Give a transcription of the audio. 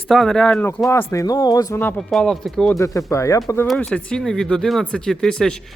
Стан реально класний, ну ось вона попала в таке ДТП. Я подивився, ціни від 11 тисяч.